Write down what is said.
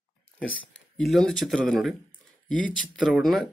S, ಇಲ್ಲೊಂದು ಚಿತ್ರದ ನೋಡಿ. ಈ ಚಿತ್ರವನ್ನ.